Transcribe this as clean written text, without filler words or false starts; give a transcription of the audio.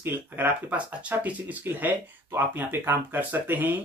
Skill, अगर आपके पास अच्छा टीचिंग स्किल है तो आप यहाँ पे काम कर सकते हैं।